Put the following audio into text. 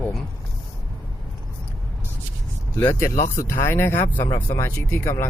ผม เหลือ 7 ล็อกสุดท้ายนะครับสำหรับสมาชิกที่กำลัง